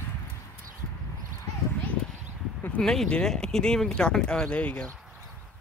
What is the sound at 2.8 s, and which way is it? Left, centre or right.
Speech, centre.